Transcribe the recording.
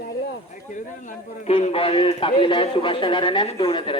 3 ball टाकलेला आहे सुभाषच्या घराण्याने, 2 run.